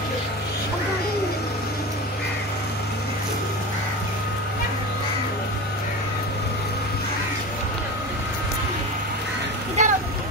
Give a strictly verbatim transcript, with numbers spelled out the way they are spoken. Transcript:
इधर।